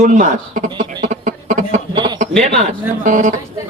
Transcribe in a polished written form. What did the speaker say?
June মাস, মে মাস।